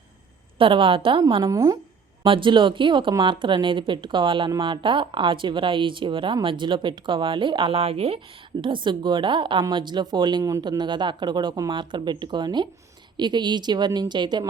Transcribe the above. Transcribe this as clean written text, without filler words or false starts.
తర్వాత మనము మధ్యలోకి ఒక మార్కర్ అనేది పెట్టుకోవాలన్నమాట. ఆ చివర ఈ చివర మధ్యలో పెట్టుకోవాలి. అలాగే డ్రెస్సుకు కూడా ఆ మధ్యలో ఫోల్డింగ్ ఉంటుంది కదా, అక్కడ కూడా ఒక మార్కర్ పెట్టుకొని ఇక ఈ చివరి నుంచి అయితే.